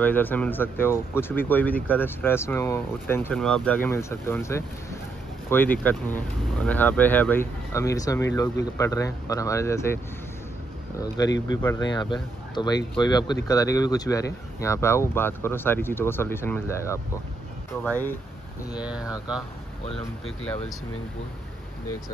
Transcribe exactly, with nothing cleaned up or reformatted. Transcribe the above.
इधर से मिल सकते हो, कुछ भी कोई भी दिक्कत है, स्ट्रेस में हो, टेंशन में हो, आप जाके मिल सकते हो उनसे, कोई दिक्कत नहीं है। और यहाँ पे है भाई अमीर से अमीर लोग भी पढ़ रहे हैं और हमारे जैसे गरीब भी पढ़ रहे हैं यहाँ पे। तो भाई कोई भी आपको दिक्कत आ रही है, कभी कुछ भी आ रही है, यहाँ पे आओ, बात करो, सारी चीज़ों का सोल्यूशन मिल जाएगा आपको। तो भाई ये है यहाँ का Olympic level swimming pool, देख सकते।